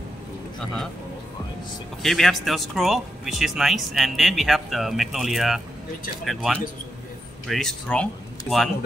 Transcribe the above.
Okay, we have Stealth Scroll, which is nice, and then we have the Magnolia red one, very strong. One.